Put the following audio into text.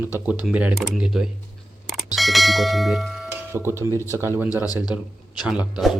आता कोथिंबीर ॲड करून घेतो आहे मस्तपैकी कोथिंबीर. सो कोथिंबीरचं कालवण जर असेल तर छान लागतं अजून.